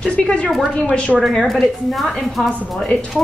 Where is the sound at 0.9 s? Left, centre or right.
Left.